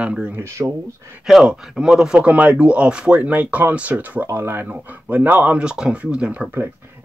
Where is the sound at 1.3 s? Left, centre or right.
Centre.